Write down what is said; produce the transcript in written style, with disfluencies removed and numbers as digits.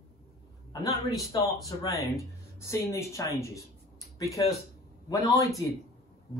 And that really starts around seeing these changes, because when I did